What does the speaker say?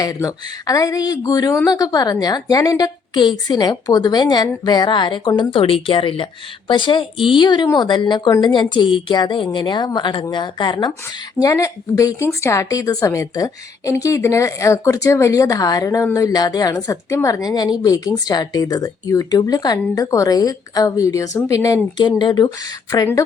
ആയിരുന്നു. അതായത് ഈ ഗുരു എന്നൊക്കെ പറഞ്ഞാൽ ഞാൻ എന്റെ കേക്ക്സിനെ പൊതുവേ ഞാൻ വേറെ ആരെ കൊണ്ടും തൊടിയിക്കാറില്ല. പക്ഷേ ഈ ഒരു മുതലിനെ കൊണ്ട് ഞാൻ ചെയ്യിക്കാതെ എങ്ങനെയാ മടങ്ങുക? കാരണം ഞാൻ ബേക്കിംഗ് സ്റ്റാർട്ട് ചെയ്ത സമയത്ത് എനിക്ക് ഇതിനെ കുറിച്ച് വലിയ ധാരണ ഒന്നും ഇല്ലാതെയാണ് സത്യം പറഞ്ഞാൽ ഞാൻ ഈ ബേക്കിംഗ് സ്റ്റാർട്ട് ചെയ്തത്. യൂട്യൂബിൽ കണ്ട് കുറേ വീഡിയോസും പിന്നെ എനിക്ക് എന്റെ ഒരു ഫ്രണ്ട്.